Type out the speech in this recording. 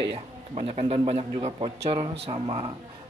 Ya, kebanyakan, dan banyak juga voucher sama.